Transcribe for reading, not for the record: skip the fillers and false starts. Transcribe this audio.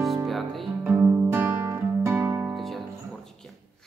С пятой. Вот эти аккордики.